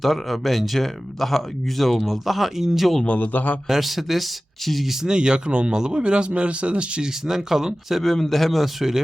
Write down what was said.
Bence daha güzel olmalı. Daha ince olmalı. Daha Mercedes çizgisine yakın olmalı. Bu biraz Mercedes çizgisinden kalın. Sebebini de hemen söyleyeyim.